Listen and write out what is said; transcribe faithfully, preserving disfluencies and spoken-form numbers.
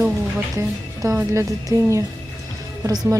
Да, для дитині розмальовувати.